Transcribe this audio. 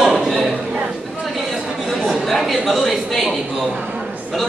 Una cosa che mi ha stupito molto è anche il valore estetico.